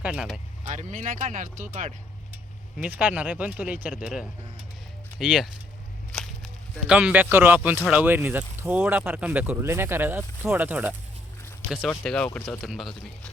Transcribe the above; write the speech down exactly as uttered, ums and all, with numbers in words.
काढणार आहे? अरे, मी नाही काढणार, तू काढ. मीच काढणार आहे, पण तुला विचारतो रे. ये, कम बॅक करू आपण थोडा वैरणीचा, थोडाफार कम बॅक करू, लय नाही करायचा, थोडा थोडा. कसं वाटतंय गावाकडचं वातावरण बघा तुम्ही.